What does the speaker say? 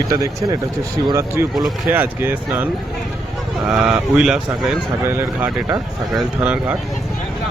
এটা দেখছেন, এটা হচ্ছে শিবরাত্রি উপলক্ষে আজকে স্নান। We love Sankrail, সাঁকরাইলের ঘাট, এটা সাঁকরাইল থানার ঘাট।